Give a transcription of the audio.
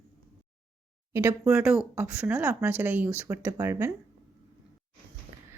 এটা পুরোটা অপশনাল, আপনারা চাইলে ইউজ করতে পারবেন।